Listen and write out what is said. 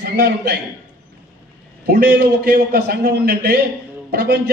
సంఘాలు ఉంటాయి. పుణేలో ఒకే ఒక్క సంఘం ఉందంటే ప్రపంచ.